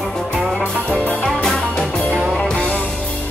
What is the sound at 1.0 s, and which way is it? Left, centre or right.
Music, left.